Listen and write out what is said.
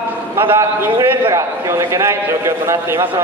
まだインフルエンザが気を抜けない状況となっています。